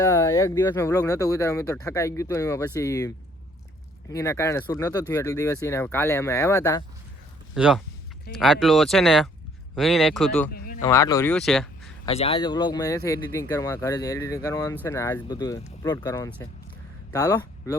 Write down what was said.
એક દિવસમાં વ્લોગ નહોતો ઉતાર્યો મિત્રો, ઠકાઈ ગયું હતું. એમાં પછી એના કારણે શૂટ નહોતો થયો એટલે દિવસ એને કાલે અમે આવ્યા હતા. જો આટલું છે ને વીણી નાખ્યું હતું, હવે આટલું રહ્યું છે. હજી આજે વ્લોગ મેં નથી એડિટિંગ કરવા, ઘરે જ એડિટિંગ કરવાનું છે ને આજ બધું અપલોડ કરવાનું છે. તો હાલો. વ્લોગ.